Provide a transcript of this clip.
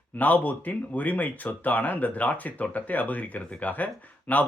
நாபோத்தின் உரிமை சொத்தான அந்த திராட்சை தோட்டத்தை அபகரிக்கிறதுக்காக.